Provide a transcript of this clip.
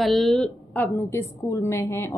कल अवनू के स्कूल में है।